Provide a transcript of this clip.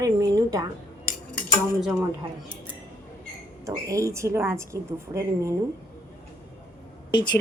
মেনুটা জমজমাট হয়। তো এই ছিল আজকে দুপুরের মেনু। এই ছিল।